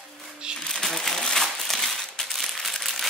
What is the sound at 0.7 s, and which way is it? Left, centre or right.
Crumpling, centre.